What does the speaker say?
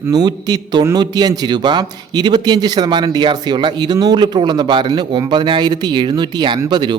195 രൂപ. 25% DRC ഉള്ള 200 litre കൊള്ളുന്ന ബാരലിന് 9,750 രൂപ.